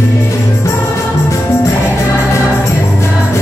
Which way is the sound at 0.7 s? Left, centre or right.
Left.